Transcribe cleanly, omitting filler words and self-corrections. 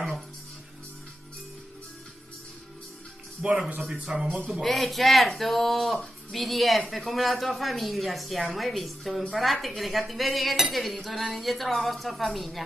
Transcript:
Buona questa pizza, ma molto buona. Certo, BDF, come la tua famiglia siamo, hai visto? Imparate che le cattiverie che dite vi ritornano indietro alla vostra famiglia.